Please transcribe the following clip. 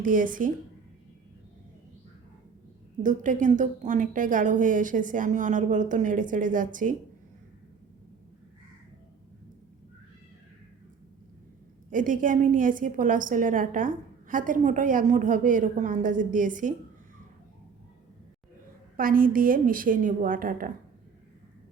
দিয়েছি। দুধটা কিন্তু অনেকটাই গাঢ় হয়ে এসেছে। আমি অনবরত নেড়ে চেড়ে যাচ্ছি। এদিকে আমি নিয়েছি পোলাও চালের আটা, হাতের মুঠোয় এক মুঠ হবে এরকম আন্দাজে দিয়েছি। পানি দিয়ে মিশিয়ে নেব আটাটা।